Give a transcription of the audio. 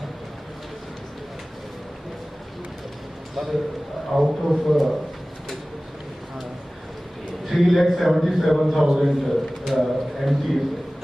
Out of 3,77,000 MTs.